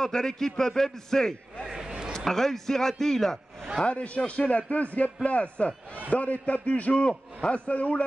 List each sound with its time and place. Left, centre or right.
0.0 s a man's voice: centre
1.7 s a sound: centre
2.1 s a man's voice: centre
3.8 s a man's voice: left